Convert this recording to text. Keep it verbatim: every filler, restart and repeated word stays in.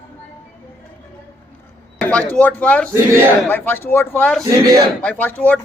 First vote for C B N. My first vote for C B N. My first vote.